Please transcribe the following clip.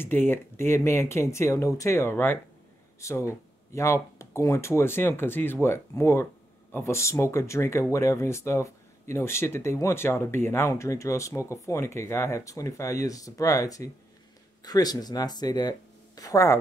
Dead. Dead man can't tell no tale, right? So y'all going towards him because he's what? More of a smoker, drinker, whatever and stuff. You know, shit that they want y'all to be. And I don't drink, drugs, smoke, or fornicate. I have 25 years of sobriety. Christmas, and I say that proudly.